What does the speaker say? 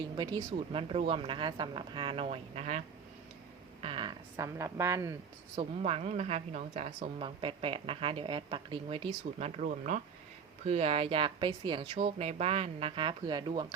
ลิงก์ไปที่สูตรมัดรวมนะคะสำหรับฮานอยนะคะ สำหรับบ้านสมหวังนะคะ พี่น้องจ๋าสมหวัง 88 นะคะ เดี๋ยวแอดปักลิงก์ไว้ที่สูตรมัดรวมเนาะ เผื่ออยากไปเสี่ยงโชคในบ้านนะคะเผื่อดวง